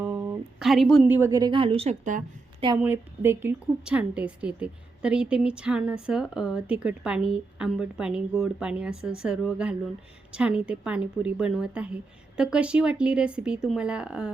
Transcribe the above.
खारी बुंदी वगैरे घालू शकता, त्यामुळे देखील खूप छान टेस्ट येते. तर इथे मी छान असं तिखट पाणी, आंबट पाणी, गोड पाणी असं सर्व घालून छान इथे पाणीपुरी बनवत आहे. तर कशी वाटली रेसिपी तुम्हाला?